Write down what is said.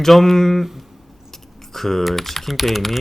점 그 치킨 게임이.